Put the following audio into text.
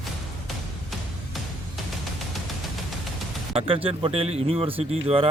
Sankalchand Patel university દ્વારા.